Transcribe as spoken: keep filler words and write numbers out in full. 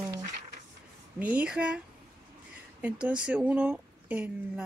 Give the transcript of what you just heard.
Mi hija. Entonces uno en la